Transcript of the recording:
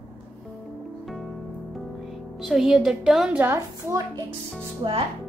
So here the terms are 4x square.